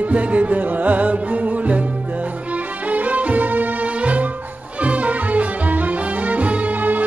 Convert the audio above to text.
أقدر أقول أكتر.